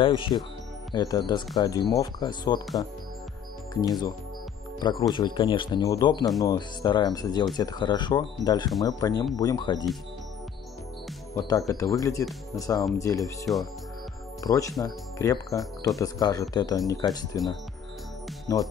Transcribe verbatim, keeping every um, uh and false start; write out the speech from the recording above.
Это доска дюймовка, сотка к низу. Прокручивать, конечно, неудобно, но стараемся сделать это хорошо. Дальше мы по ним будем ходить. Вот так это выглядит. На самом деле все прочно, крепко. Кто-то скажет, это некачественно. Но вот.